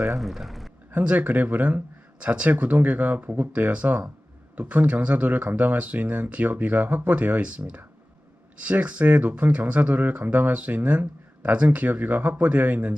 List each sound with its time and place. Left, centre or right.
0.1 s speech: centre
0.9 s speech: right